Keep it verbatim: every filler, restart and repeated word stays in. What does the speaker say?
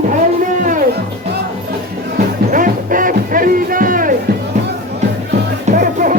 ভয় নাই, রাজপথ ছাড়ি নাই।